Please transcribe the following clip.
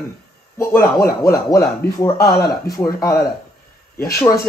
But hold on, hold on, hold on, hold on. Before all of that, before all of that. Yuh sure seh